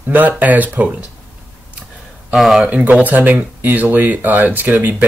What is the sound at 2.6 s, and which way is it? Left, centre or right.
Speech, right.